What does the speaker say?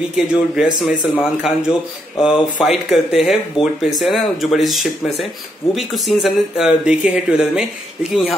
के जो ड्रेस में सलमान खान जो फाइट करते हैं बोट पे से ना, जो बड़े शिप में से, वो भी कुछ सीन्स हमने देखे हैं ट्रेलर में। लेकिन यहाँ।